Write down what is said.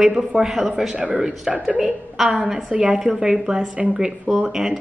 Way before HelloFresh ever reached out to me. So yeah, I feel very blessed and grateful, and